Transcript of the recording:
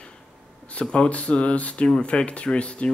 Supports steering factory steering.